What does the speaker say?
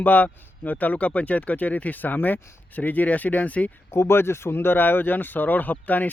તાલુકા પંચાયત કચેરીથી સામે શ્રીજી રેસિડેન્સી. ખૂબ જ સુંદર આયોજન, સરળ હપ્તાની.